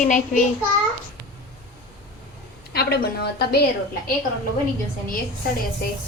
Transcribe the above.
નાખવી. આપણે બનાવતા બે રોટલા, એક રોટલો બની ગયો છે ને એક સડે છે.